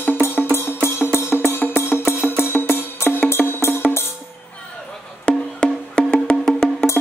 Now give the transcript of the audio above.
(no speech)